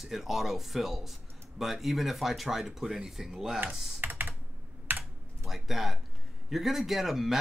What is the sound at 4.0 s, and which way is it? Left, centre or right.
Computer keyboard, right.